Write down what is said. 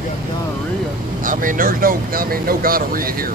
Got gonorrhea. I mean, there's no, I mean, no gonorrhea here.